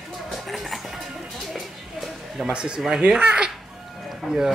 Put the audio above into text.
Got my sister right here. Yeah.